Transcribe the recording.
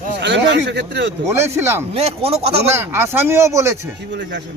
বলেছিলাম, কোনো কথা আসামিও বলেছে। কি বলেছে?